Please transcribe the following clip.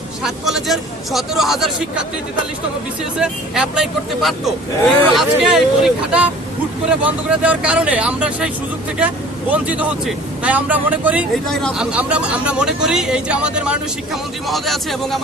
7 কলেজের 17,000 শিক্ষার্থী 43তম বিসিএস এ অ্যাপ্লাই করতে পারতো, কিন্তু আজকে এই পরীক্ষাটা হুট করে বন্ধ করে দেওয়ার কারণে আমরা সেই সুযোগ থেকে বঞ্চিত হচ্ছি। তাই আমরা মনে করি এই যে আমাদের মাননীয় শিক্ষামন্ত্রী মহোদয় আছে এবং।